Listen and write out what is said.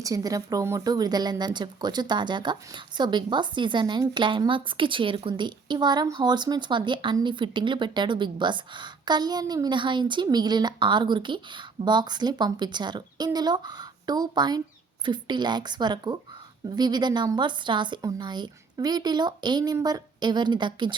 చెందిన ప్రోమో 2 విడుదలైందని చెప్పుకోవచ్చు తాజాగా. So big boss season 9 క్లైమాక్స్కి చేరుకుంది. ఈ వారం హౌస్మేట్స్ మధ్య అన్ని ఫిట్టింగ్లు పెట్టాడు బిగ్ బాస్. కళ్యాణ్ని మినహాయించి మిగిలిన ఆరుగురికి బాక్స్ని పంపించారు. ఇందులో 2.50 ల్యాక్స్ వరకు వివిధ నంబర్స్ రాసి ఉన్నాయి. వీటిలో ఏ నెంబర్ ఎవరిని దక్కించు.